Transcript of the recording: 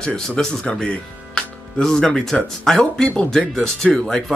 Too. So this is gonna be tits. I hope people dig this too. Like,